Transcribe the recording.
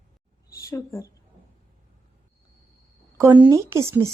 Sugar, కొన్ని కిస్మిస్.